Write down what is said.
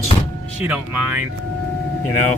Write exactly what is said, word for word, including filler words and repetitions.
She don't mind, you know.